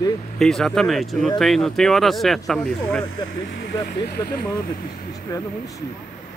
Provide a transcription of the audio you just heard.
Exatamente, não tem hora certa mesmo, né? Depende da demanda que estiver no município.